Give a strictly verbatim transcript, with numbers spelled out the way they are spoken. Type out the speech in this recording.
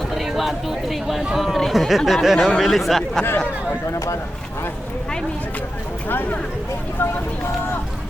Three, one, two, three, one, two, three. Ang dami na. Ang bilis ah. Ikaw na pala. Hi, Miss.